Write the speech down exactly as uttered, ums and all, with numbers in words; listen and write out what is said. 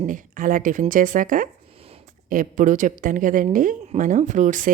అలా టిఫిన్ చేశాక ఎప్పుడూ చెప్తాను కదండి, మనం ఫ్రూట్స్.